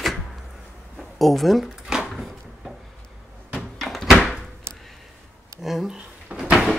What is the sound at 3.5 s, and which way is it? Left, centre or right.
Door, centre.